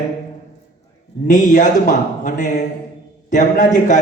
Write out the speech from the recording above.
ની યાદમાં અને તેમના જે